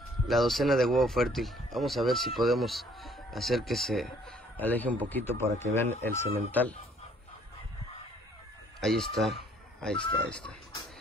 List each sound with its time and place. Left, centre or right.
0.3 s speech: centre
5.3 s a man's voice: right
6.0 s speech: centre
9.1 s speech: centre
9.9 s speech: centre